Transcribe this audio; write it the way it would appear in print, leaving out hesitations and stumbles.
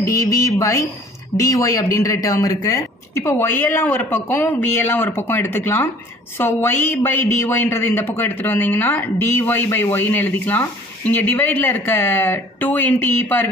Dv by dy அப்படின்ற term இருக்குது. இப்போ y எல்லாம் ஒரு பக்கம், v எல்லாம் ஒரு பக்கம் எடுத்துக்கலாம். So y by dyன்றது இந்த பக்கம் எடுத்துகிட்டு வந்தீங்கன்னா dy by yன்னு எழுதிக்கலாம். இங்கே டிவைடில் இருக்க 2 into e power.